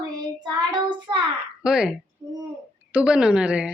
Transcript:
पोहेचा डोसा. होय, तू बनवणार आहे?